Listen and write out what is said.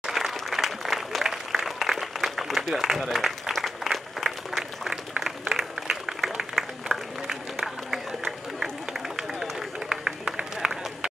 కొద్దిగా సరే.